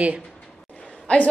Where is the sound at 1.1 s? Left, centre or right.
Left.